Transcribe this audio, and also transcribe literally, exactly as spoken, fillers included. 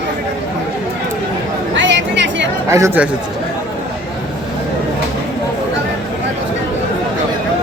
এসেছে এসেছে।